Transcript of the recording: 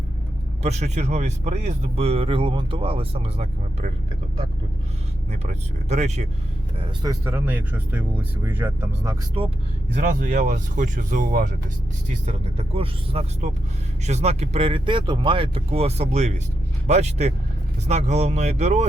Першочерговість проїзду би регламентували саме знаками пріоритету. Так тут не працює. До речі, з тої сторони, якщо з тої вулиці виїжджати, там знак стоп. І зразу я вас хочу зауважити, з тієї сторони також знак стоп, що знаки пріоритету мають таку особливість. Бачите, знак головної дороги.